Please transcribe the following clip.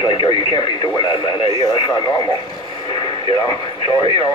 Like, yo, you can't be doing that, man. Yeah, that's not normal. You know? So, you know,